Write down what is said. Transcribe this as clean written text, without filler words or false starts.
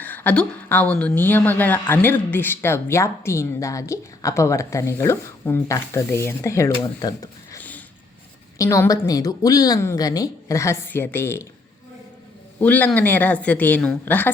ಅದು ಆ ಒಂದು ನಿಯಮಗಳ ಅನಿರ್ದಿಷ್ಟ ವ್ಯಾಪ್ತಿಯಿಂದಾಗಿ ಅಪವರ್ತನೆಗಳು ಉಂಟಾಗ್ತದೆ ಅಂತ ಹೇಳುವಂಥದ್ದು. ಇನ್ನು ಒಂಬತ್ತನೇದು ಉಲ್ಲಂಘನೆ ರಹಸ್ಯತೆ. ಉಲ್ಲಂಘನೆಯ ರಹಸ್ಯತೆ ಏನು?